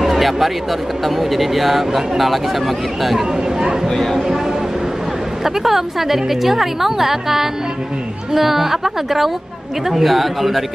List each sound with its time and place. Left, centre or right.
0.0 s a sound: centre
1.0 s speech: centre
3.9 s speech: centre
5.4 s a woman's voice: centre